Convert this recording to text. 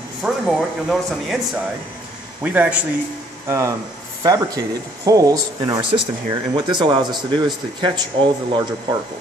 Furthermore, you'll notice on the inside, we've actually fabricated holes in our system here, and what this allows us to do is to catch all of the larger particles.